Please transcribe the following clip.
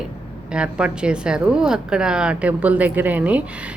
ఏర్పాటు చేశారు అక్కడ టెంపుల్ దగ్గరేని.